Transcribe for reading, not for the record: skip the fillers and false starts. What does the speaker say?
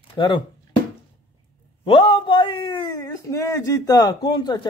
करो। ओ भाई, इसने जीता। कौन सा?